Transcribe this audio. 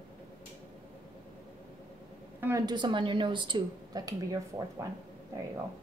I'm going to do some on your nose too. That can be your fourth one. There you go.